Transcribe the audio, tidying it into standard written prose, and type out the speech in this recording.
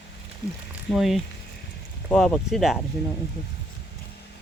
หน่วย ทอบักสีดานี่พี่น้อง